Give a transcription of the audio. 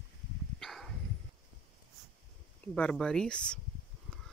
Барбарис.